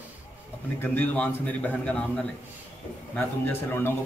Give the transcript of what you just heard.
अपनी गंदी जुबान से मेरी बहन का नाम ना ले। मैं तुम जैसे लौंडों को।